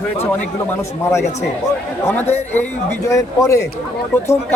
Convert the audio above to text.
হয়েছে, অনেকগুলো মানুষ মারা গেছে। আমাদের এই বিজয়ের পরে প্রথম।